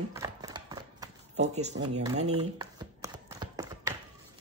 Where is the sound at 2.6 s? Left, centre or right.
Centre.